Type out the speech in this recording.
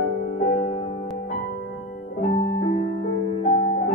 (no speech)